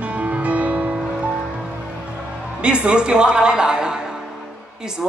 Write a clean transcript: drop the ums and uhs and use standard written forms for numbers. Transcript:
你师父叫我按呢来，意思。